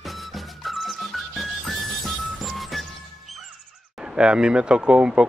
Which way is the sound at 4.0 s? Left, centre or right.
Right.